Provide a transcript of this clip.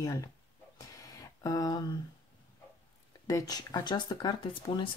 El. Deci, această carte îți spune să